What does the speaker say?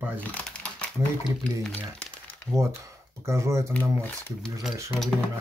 Пазик. Ну и крепление. Вот, покажу это на моцике в ближайшее время.